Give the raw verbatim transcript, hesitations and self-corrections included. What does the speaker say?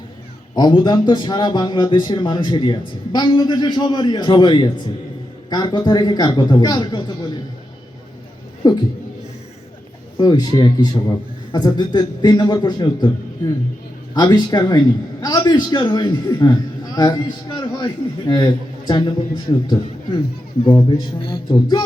অবদান তো সারা বাংলাদেশের মানুষেরই আছে। বাংলাদেশে সবারই আছে। সবারই আছে। কার কথা রেখে কার কথা বলি? কার কথা বলি? ওকে, ওই সে একই স্বভাব। আচ্ছা, দুই- তিন নম্বর প্রশ্নের উত্তর। হুম। আবিষ্কার হয়নি। আবিষ্কার হয়নি। হ্যাঁ। আ- আবিষ্কার হয়নি। এ, চার নম্বর প্রশ্নের উত্তর। হুম। গবেষণা চলছে।